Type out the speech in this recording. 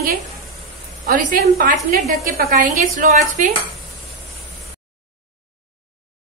और इसे हम 5 मिनट ढक के पकाएंगे स्लो आंच पे।